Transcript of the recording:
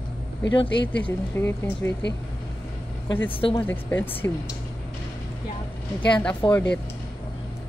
We don't eat this in the Philippines, really. Because it's too much expensive. Yeah. We can't afford it.